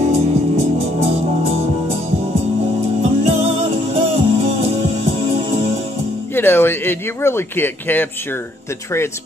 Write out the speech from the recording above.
You know, and you really can't capture the